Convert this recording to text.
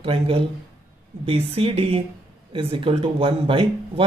Triangle BCD is equal to 1 by 1.